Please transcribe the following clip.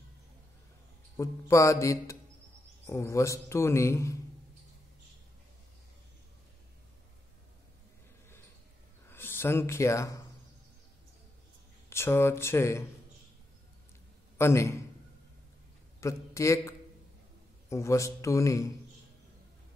ઉત્પાદિત વસ્તુની સંખ્યા 6 છે અને પ્રત્યેક વસ્તુની